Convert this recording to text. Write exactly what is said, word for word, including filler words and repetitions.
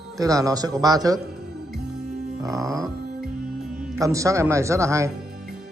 Tức là nó sẽ có ba thớt. Đó. Âm sắc em này rất là hay.